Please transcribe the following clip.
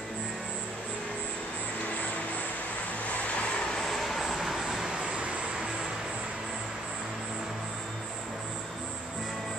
(no speech)